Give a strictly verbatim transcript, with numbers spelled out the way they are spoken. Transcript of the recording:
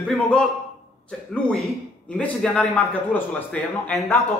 Il primo gol, cioè lui invece di andare in marcatura sull'esterno è andato.